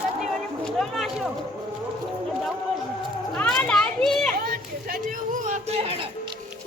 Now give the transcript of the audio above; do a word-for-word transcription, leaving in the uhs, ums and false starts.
Programme રાખ્યો એટલે જવું પડશે. હા ડાજી. જેઠાજી, હું વાતો હેડો.